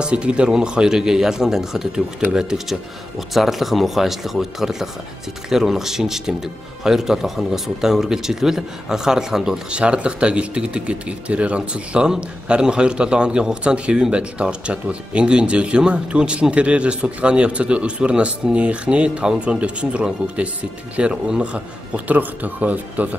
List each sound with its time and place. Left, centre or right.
0.0 s speech: right
9.7 s speech: right